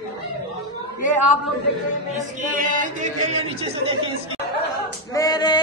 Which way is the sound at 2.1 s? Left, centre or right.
Right.